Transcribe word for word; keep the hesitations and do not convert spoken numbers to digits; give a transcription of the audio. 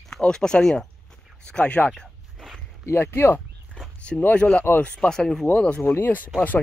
Ó os passarinhos, os cajacas. E aqui, ó, se nós olhar, ó, os passarinhos voando, as rolinhas, olha só.